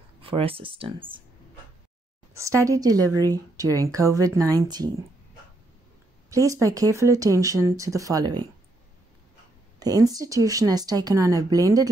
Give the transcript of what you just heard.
for assistance. Study delivery during COVID-19. Please pay careful attention to the following. The institution has taken on a blended